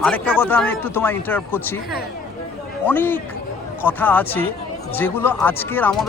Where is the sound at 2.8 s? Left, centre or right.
Centre.